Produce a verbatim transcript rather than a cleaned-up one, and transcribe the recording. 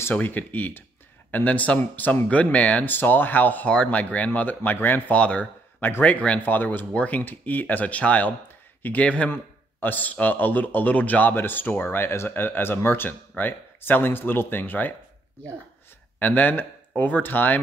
So he could eat. And then some some good man saw how hard my grandmother, my grandfather, my great grandfather was working to eat as a child. He gave him a, s- a- a little a little job at a store, right? As a, as a merchant, right? Selling little things, right? Yeah. And then over time,